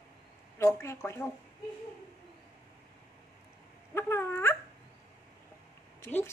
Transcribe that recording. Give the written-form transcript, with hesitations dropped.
ลงแค่ก่อยลง นักหนา